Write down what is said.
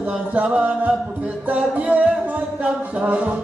Dan sabana porque está viejo y cansado.